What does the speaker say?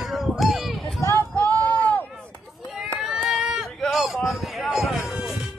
Let's go, Colts! Here we go, bottom of the hour.